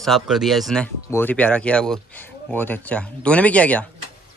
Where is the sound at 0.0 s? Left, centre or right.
Centre.